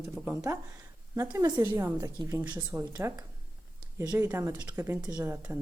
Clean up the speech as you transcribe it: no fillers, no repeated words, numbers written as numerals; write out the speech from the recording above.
To wygląda. Natomiast jeżeli mamy taki większy słoiczek, jeżeli damy troszeczkę więcej żelatyny,